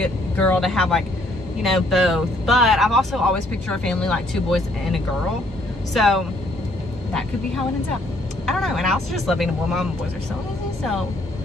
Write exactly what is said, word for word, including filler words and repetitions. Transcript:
Girl to have like, you know, both. But I've also always pictured our family like two boys and a girl. So that could be how it ends up. I don't know. And I also just love being a boy mom. Boys are so amazing. So.